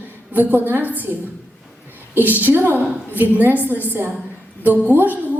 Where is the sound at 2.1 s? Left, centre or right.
Right.